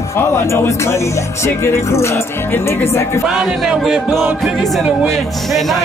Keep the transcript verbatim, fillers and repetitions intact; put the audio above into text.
All I know is money, shit getting corrupt, and niggas acting fine in that whip, blowing cookies in the wind, and I.